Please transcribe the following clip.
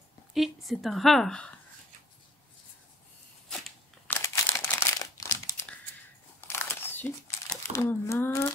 Et c'est un rare. Ensuite, on a